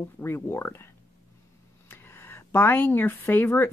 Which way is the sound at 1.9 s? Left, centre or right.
Left.